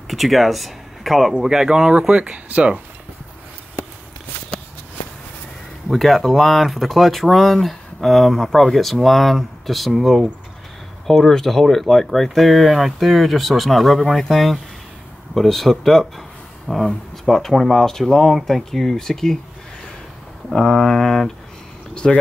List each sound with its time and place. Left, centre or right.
0.1 s speech: centre; by 2.8 s right
5.9 s speech: centre
11.1 s speech: centre
20.5 s speech: centre
21.9 s a sound: left